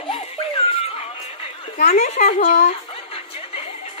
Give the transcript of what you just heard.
গানে শেষ হয়।